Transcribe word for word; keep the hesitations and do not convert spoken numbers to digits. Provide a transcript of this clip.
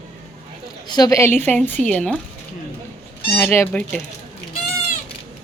सब elephants ही आहे ना? हा रॅबिट आहे.